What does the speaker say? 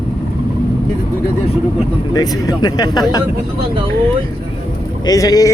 দুইটা দিয়ে শুরু করতাম। দেখছেন? এই যে।